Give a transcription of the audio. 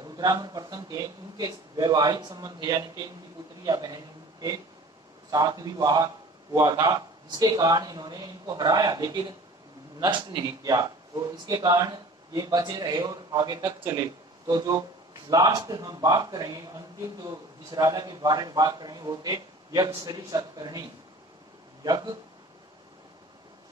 रुद्रदामन प्रथम थे, उनके वैवाहिक संबंध थे, यानी कि उनकी पुत्री या बहन के साथ विवाह हुआ था, जिसके कारण इन्होंने इनको हराया लेकिन नष्ट नहीं किया, तो इसके कारण ये बचे रहे और आगे तक चले। तो जो लास्ट हम बात करेंगे, अंतिम जो जिस राजा के बारे में बात करेंगे वो थे यज्ञश्री शतकर्णी। यज्ञ।